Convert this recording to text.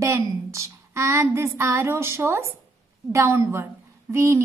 Bench. And this arrow shows downward. We